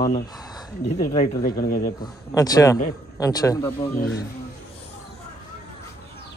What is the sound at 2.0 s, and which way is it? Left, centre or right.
Speech, centre.